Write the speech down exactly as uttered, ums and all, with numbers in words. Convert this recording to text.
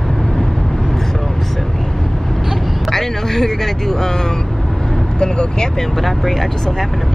So silly. I didn't know we were gonna do um gonna go camping, but I bring I just so happened to.